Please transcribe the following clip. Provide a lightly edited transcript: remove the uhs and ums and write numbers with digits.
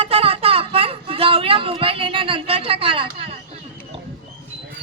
तर आता आपण जाऊया मोबाईल येण्यानंतरच्या काळात.